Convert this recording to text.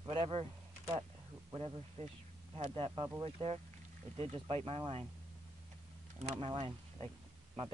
Whatever fish had that bubble right there, it did just bite my line. Not my line, like my.